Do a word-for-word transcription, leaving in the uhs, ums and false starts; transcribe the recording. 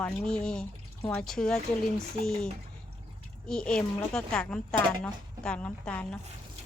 มีหัวเชื้อจุลินทรีย์ E M แล้วก็กากน้ำตาลเนาะกากน้ำตาลเนาะ